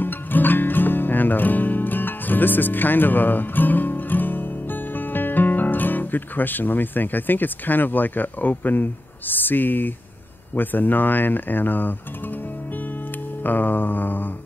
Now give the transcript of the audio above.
And so this is kind of a good question. Let me think. I think it's kind of like an open C with a 9 and a